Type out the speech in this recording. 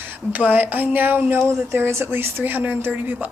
But I now know that there is at least 330 people.